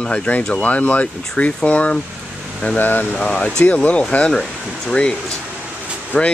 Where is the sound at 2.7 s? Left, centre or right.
Left.